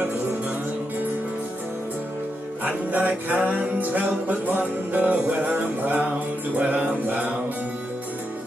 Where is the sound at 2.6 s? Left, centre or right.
Right.